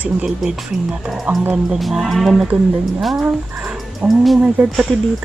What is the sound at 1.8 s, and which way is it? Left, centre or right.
Speech, centre.